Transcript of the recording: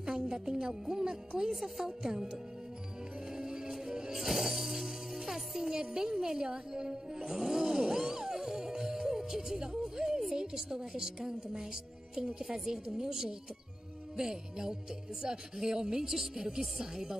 Ainda tem alguma coisa faltando. Assim é bem melhor. O que dirá o rei? Sei que estou arriscando, mas tenho que fazer do meu jeito. Bem, Alteza, realmente espero que saiba.